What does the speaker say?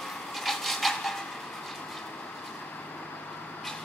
(no speech)